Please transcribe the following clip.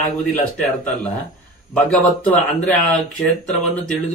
ಆಗುವುದಿಲ್ಲ ಅಷ್ಟೇ ಅರ್ಥ ಅಲ್ಲ. ಭಗವತ್ವ ಅಂದ್ರೆ ಆ ಕ್ಷೇತ್ರವನ್ನು ತಿಳಿದು.